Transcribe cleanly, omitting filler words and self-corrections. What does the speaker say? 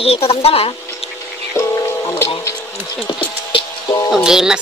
Hito damdama. Ano ba? O gimas.